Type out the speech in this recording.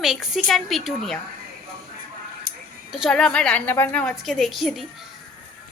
Mexican petunia. তো চলো আমার রান্না বান্না আজকে দেখিয়ে দিই।